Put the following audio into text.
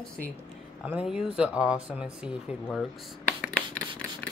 Let's see. I'm going to use the Awesome and see if it works.